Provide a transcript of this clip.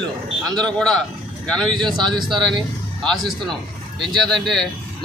అందరూ కూడా ఘన విజయం సాధిస్తారని ఆశిస్తున్నాం. ఎంచేతంటే.